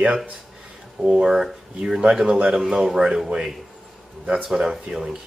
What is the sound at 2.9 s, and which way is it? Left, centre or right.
Speech, centre.